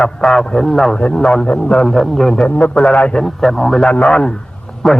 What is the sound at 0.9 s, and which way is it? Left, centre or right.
A man's voice, left.